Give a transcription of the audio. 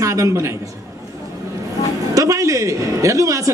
साधन बनाएका छन्। तपाईले हेर्नु भएको छ।